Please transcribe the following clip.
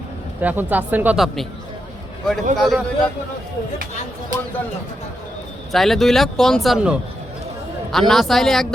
তো এখন চাচ্ছেন কত আপনি? চাইলে 2,55,000, আর না চাইলে একদম।